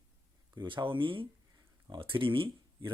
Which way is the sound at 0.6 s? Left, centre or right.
Right.